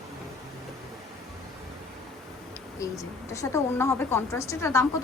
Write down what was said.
এই যে এটার সাথে ওড়না হবে কন্ট্রাস্ট। এটার দাম কত?